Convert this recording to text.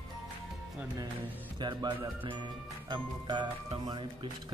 અને ત્યારબાદ આપણે આ બોટા પ્રમાણે પેસ્ટ.